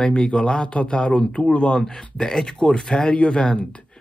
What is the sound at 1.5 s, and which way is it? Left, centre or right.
Speech, left.